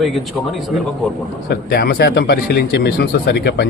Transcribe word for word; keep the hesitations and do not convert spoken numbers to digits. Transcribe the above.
ఉపయోగించుకోమని ఈ సందర్భంగా కోరుకుంటున్నాం. సార్, తేమ శాతం పరిశీలించే మిషన్స్ సరిగ్గా పని.